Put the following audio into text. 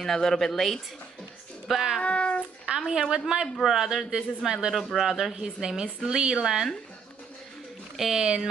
A little bit late, but I'm here with my brother. This is my little brother. His name is Leelan, and